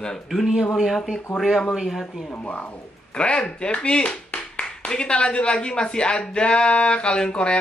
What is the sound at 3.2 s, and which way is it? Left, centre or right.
Speech, left.